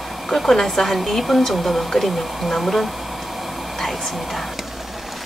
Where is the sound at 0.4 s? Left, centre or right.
Centre.